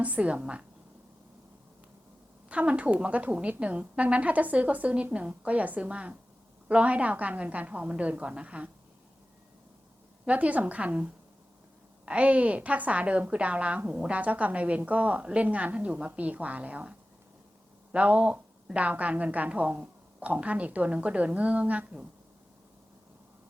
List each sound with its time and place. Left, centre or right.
0.0 s a woman's voice: centre
2.5 s a woman's voice: centre
10.2 s a woman's voice: centre
17.9 s a woman's voice: centre